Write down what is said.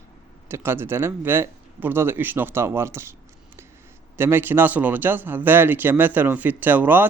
Dikkat edelim ve burada da 3 nokta vardır. Demek ki nasıl olacağız? Zâlike meselun fit Tevrat.